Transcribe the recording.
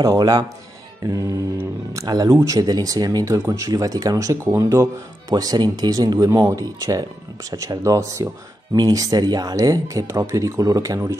Parola, alla luce dell'insegnamento del Concilio Vaticano II, può essere inteso in due modi, cioè un sacerdozio ministeriale, che è proprio di coloro che hanno